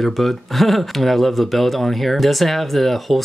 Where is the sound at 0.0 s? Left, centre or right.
Centre.